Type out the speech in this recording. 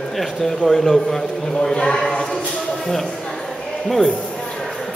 Echt een rode loper uit. Een rode loper uit. Ja. Mooi.